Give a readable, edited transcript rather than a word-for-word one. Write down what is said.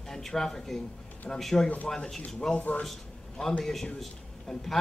And trafficking, and I'm sure you'll find that she's well-versed on the issues and